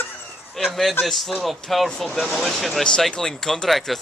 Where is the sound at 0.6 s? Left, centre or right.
Centre.